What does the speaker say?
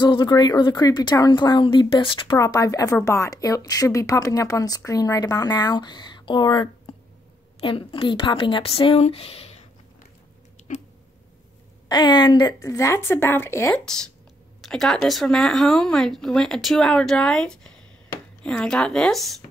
The Great or the Creepy Towering Clown, the best prop I've ever bought. It should be popping up on screen right about now, or it be popping up soon. And that's about it. I got this from at home. I went a 2-hour drive, and I got this.